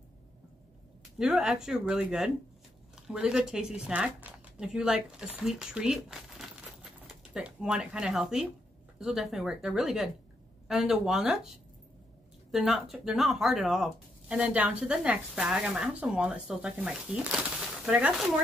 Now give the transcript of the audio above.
These are actually really good. Really good tasty snack. If you like a sweet treat, but want it kind of healthy, this will definitely work. They're really good. And the walnuts, they're not hard at all. And then down to the next bag, I might have some walnuts still stuck in my teeth, but I got some more.